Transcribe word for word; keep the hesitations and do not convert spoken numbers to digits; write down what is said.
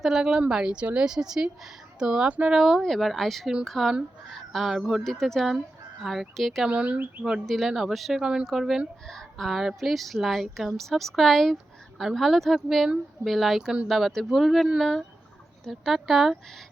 লাগলাম, বাড়ি চলে এসেছি। তো আপনারাও এবার আইসক্রিম খান আর ভোট দিতে যান। আর কে কেমন ভোট দিলেন অবশ্যই কমেন্ট করবেন। আর please like and subscribe. আর ভালো থাকবেন, বেল আইকন দাবাতে ভুলবেন না। তো টাটা।